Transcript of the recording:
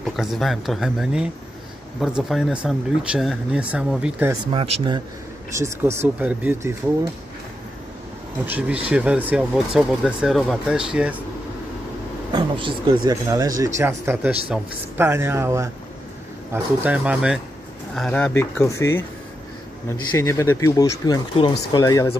Pokazywałem trochę menu. Bardzo fajne sandwicze, niesamowite, smaczne. Wszystko super beautiful. Oczywiście wersja owocowo-deserowa też jest. No wszystko jest jak należy. Ciasta też są wspaniałe. A tutaj mamy Arabic Coffee. No dzisiaj nie będę pił, bo już piłem którąś z kolei, ale